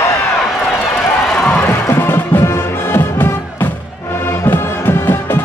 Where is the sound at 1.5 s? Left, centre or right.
Left.